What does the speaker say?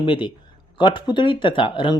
નિમિત્તે કઠપૂતળી તથા રંગ.